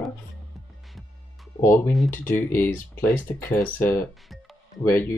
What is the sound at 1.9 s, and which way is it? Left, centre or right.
Speech, centre.